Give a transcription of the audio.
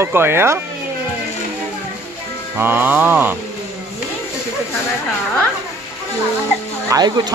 거예요? 아. 이렇게 또 담아서. 아이고.